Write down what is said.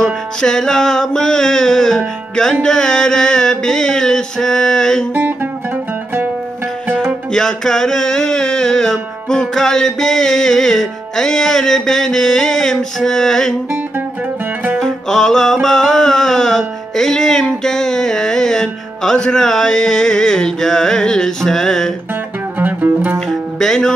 Selamı gönderebilsen. Yakarım bu kalbi eğer benimsen. Alamaz elimden Azrail gelse. Ben.